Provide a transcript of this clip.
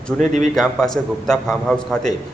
જૂની ડીવી ગામ પાસે ગુપ્તા ફાર્મ હાઉસ ખાતે.